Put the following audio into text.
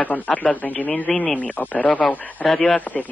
Dragon Atlas będzie m.in. operował radioaktywnie.